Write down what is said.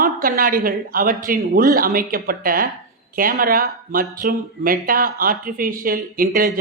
Smart கண்ணாடிகள் அவற்றின் உள் அமைக்கப்பட்ட கேமரா மற்றும் மெட்டா ஆர்டிஃபிஷியல்.